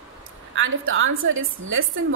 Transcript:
And if the answer is less than